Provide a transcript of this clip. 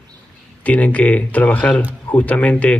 Tienen que trabajar justamente.